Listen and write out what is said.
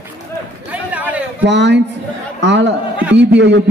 Points DPAUP.